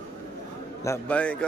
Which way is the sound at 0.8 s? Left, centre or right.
Centre.